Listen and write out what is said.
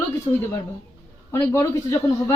কিছু হইতে পারবা, অনেক বড় কিছু যখন হবা।